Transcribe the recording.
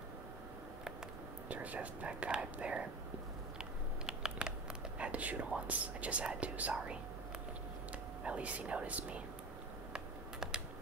There's that guy up there. Had to shoot him once. I just had to, sorry. At least he noticed me.